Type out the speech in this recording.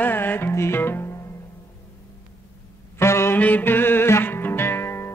فارمي باللحم.